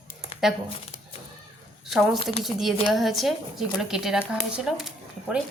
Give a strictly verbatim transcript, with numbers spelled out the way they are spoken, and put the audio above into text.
দেখো, সমস্ত কিছু দিয়ে দেওয়া হয়েছে যেগুলো কেটে রাখা হয়েছিল। এরপরে।